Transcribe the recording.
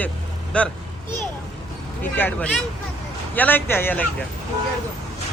दर ही कॅडबरी. याला एक द्या, याला एक द्या.